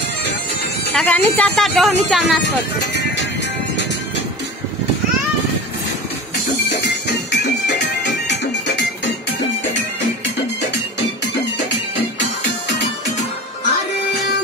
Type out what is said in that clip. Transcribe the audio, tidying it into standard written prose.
एकरा नीचा तार नीचा नाच करतै।